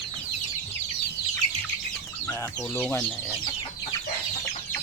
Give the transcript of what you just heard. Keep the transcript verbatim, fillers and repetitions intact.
Ah, kulungan, ayan.